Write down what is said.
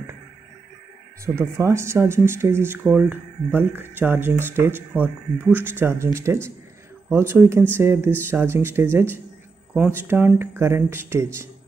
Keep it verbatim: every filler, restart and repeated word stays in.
So the fast charging stage is called bulk charging stage or boost charging stage. Also we can say this charging stage as constant current stage.